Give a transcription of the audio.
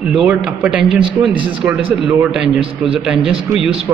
Upper tangent screw, and this is called as a lower tangent screw. The tangent screw used for